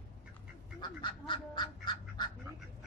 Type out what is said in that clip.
هذا.